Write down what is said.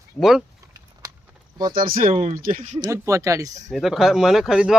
બોલ. પચારશે એવું કે. હું જ પહોંચાડીશ. નહીં તો મને ખરીદવા.